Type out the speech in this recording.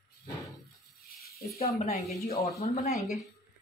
इसका हम बनाएंगे जी ऑटमन बनाएंगे।